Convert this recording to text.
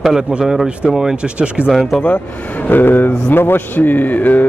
Pelet możemy robić w tym momencie ścieżki zanętowe. Z nowości.